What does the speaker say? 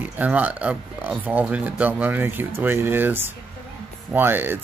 I'm not evolving it though. I'm going to keep it the way it is. Why?